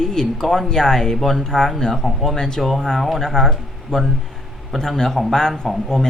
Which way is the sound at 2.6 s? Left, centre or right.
Centre.